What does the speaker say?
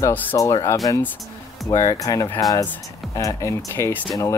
Those solar ovens where it kind of has encased in a little.